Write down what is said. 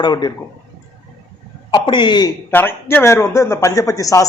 வேண்டியிருக்கும். அப்படி நிறைய பேர் வந்து இந்த பஞ்சபட்சி.